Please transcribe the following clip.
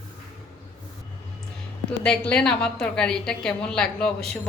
তো দেখলেন আমার তরকারিটা কেমন লাগলো অবশ্যই।